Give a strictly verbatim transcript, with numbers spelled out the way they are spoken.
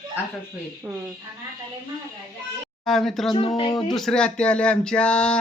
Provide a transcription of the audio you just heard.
असंच होईल. हम्म. हा, मित्रांनो, दुसरे आत्या आले आमच्या.